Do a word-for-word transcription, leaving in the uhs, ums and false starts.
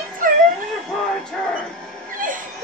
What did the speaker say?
Turn. It's my turn.